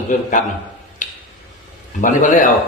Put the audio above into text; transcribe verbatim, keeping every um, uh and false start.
เพิ่นกลับ บัดนี้เพิ่นเลยเอา